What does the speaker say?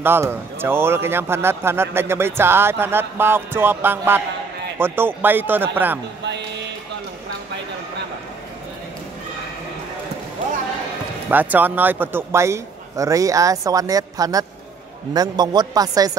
ដល់ចូលកញ្ញាំផានិតផានិតដេញដើម្បីចាយផានិតបោកជាប់បាំងបាត់ពិន្ទុ3-5 3-5 3-5 បាទចនណយពិន្ទុ3រីឯសវណ្ណេតផានិតនិងបងវុតប៉ាសេ។